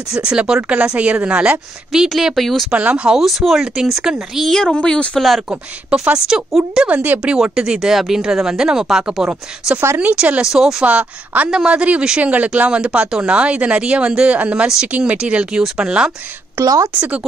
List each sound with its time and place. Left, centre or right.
0.1 s speech: centre
0.6 s speech: right
2.0 s speech: centre
2.7 s speech: right
3.1 s speech: centre
4.7 s speech: centre
6.1 s speech: centre
9.9 s speech: right
10.4 s speech: centre
10.8 s speech: right
16.6 s a woman's voice: right